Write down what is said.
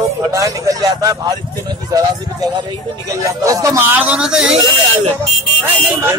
फटाए निकल जाता है बाहर, इतने में से जरा सी भी जगह रहेगी तो निकल जाता है। उसको मार दो ना तो यही।